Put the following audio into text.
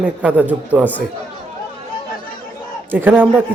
কাদা যুক্ত আছে। এখানে আমরা।